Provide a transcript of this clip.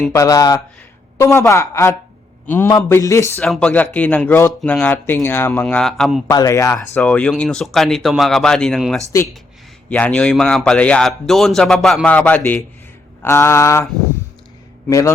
Para tumaba at mabilis ang paglaki ng growth ng ating mga ampalaya. So, yung inusukan dito, mga kabady, ng mga stick, yan yung mga ampalaya. At doon sa baba, mga kabady, meron